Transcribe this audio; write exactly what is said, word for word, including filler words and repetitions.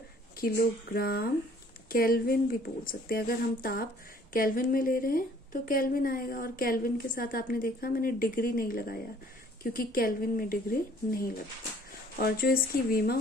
Kilogram kelvin भी बोल सकते हैं। अगर हम ताप केल्विन में ले रहे हैं तो केल्विन आएगा, और केल्विन के साथ आपने देखा मैंने डिग्री नहीं लगाया क्योंकि केल्विन में डिग्री नहीं लगता। और जो इसकी वीमा।